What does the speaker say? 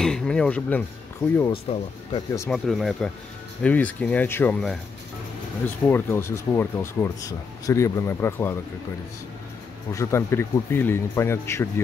Мне уже, блин, хуёво стало. Так, я смотрю на это виски ни о чемное. Испортилось, испортилось, Хортица. Серебряная прохлада, как говорится. Уже там перекупили и непонятно, что делать.